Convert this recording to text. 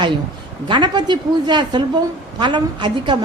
గణపతి పూజ సులభం, ఫలం అధికం.